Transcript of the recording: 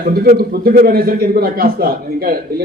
ప్రొద్దుటూరు అనేసరికి ఎందుకు నాకు కాస్త నేను ఇంకా.